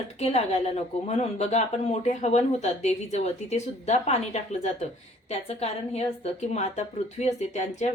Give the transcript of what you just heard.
चटके लागायला नको म्हणून बघा, आपण मोठे हवन होतात देवीजवळ, तिथे सुद्धा पाणी टाकलं जातं. त्याचं कारण हे असतं की माता पृथ्वी असते त्यांच्या.